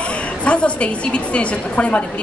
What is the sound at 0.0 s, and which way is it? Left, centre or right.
A woman's voice, left.